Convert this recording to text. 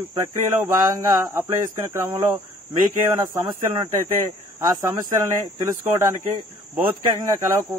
ప్రక్రియలో భాగంగా అప్లై చేసుకునే క్రమంలో మీకేమైనా సమస్యలు ఉన్నట్టయితే ఆ సమస్యలని తెలుసుకోవడానికి భౌతికంగా.